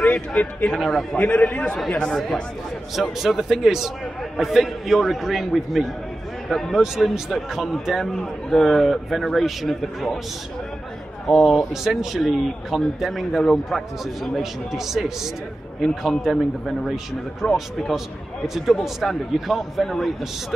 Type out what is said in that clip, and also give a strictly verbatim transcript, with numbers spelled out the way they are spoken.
It in, Can I reply? In a religious way. Yes. Can I reply? Yes. So, so the thing is, I think you're agreeing with me that Muslims that condemn the veneration of the cross are essentially condemning their own practices, and they should desist in condemning the veneration of the cross, because it's a double standard. You can't venerate the stone.